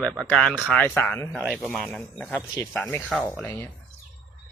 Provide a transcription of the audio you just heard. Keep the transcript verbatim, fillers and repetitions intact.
แบบอาการคายสารอะไรประมาณนั้นนะครับ ฉีดสารไม่เข้าอะไรเงี้ย